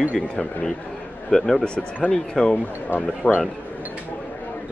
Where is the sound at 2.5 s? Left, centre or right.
Left.